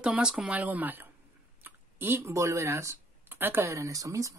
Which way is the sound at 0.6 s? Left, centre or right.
Right.